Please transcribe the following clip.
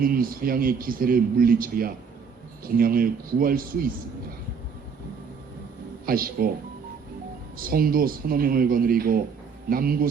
서양의 기세를 물리쳐야 동양을 구할 수 있습니다. 하시고 성도 서너 명을 거느리고 남구.